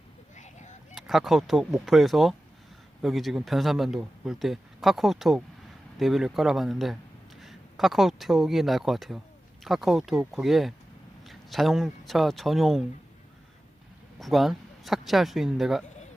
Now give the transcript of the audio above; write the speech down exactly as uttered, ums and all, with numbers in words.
카카오톡 목포에서 여기 지금 변산반도 올 때 카카오톡 내비를 깔아봤는데 카카오톡이 나을 것 같아요. 카카오톡 거기에 자동차 전용 구간 삭제할 수 있는 데가.